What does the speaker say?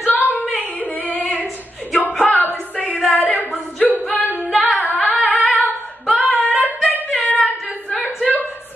Don't mean it. You'll probably say that it was juvenile, but I think that I deserve to.